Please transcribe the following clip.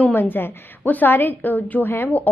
Humans हैं, वो सारे जो हैं वो।